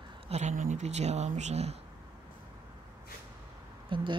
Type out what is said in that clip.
A rano nie wiedziałam, że będę.